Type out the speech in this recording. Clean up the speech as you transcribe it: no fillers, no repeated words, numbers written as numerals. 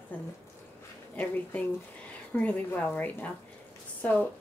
And everything really well right now. So